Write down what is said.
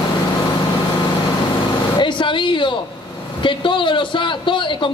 Es sabido que todos los...